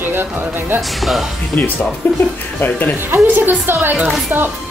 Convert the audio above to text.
Trigger, call the Vanguard. You need to stop. Alright, turn it. I wish I could stop, but I can't stop.